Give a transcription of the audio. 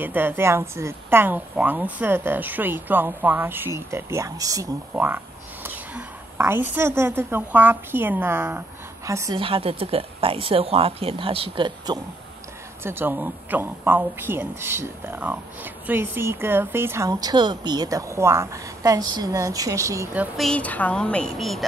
的这样子淡黄色的穗状花序的两性花，白色的这个花片呢，它是它的这个白色花片，它是个这种总包片式的哦，所以是一个非常特别的花，但是呢，却是一个非常美丽的。